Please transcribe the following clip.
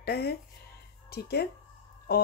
है, ठीक है।